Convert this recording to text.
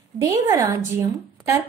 தேவராஜ்யம்.